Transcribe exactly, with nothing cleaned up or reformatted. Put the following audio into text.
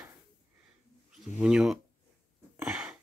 Чтобы у него.